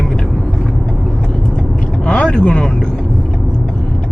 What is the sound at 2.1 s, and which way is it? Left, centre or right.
Speech, centre.